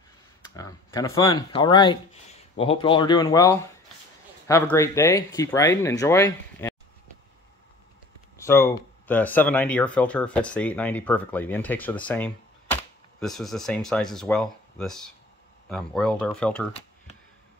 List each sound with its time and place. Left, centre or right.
0.6 s speech: centre
8.4 s speech: centre